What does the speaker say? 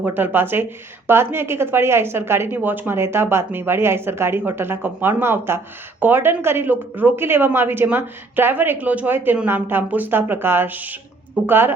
Hotel પાસે બાતમી હકીકતવાળી Eicher ગાડીની વોચમાં રહેતા બાતમીવાળી આઈસર ગાડી હોટલના કમ્પાઉન્ડમાં આવતા કોર્ડન કરી રોકી લેવામાં આવી, જેમાં ડ્રાઈવર એકલો જ હોય તેનું નામ ઠામ પૂછતા પ્રકાશ ઉકાર.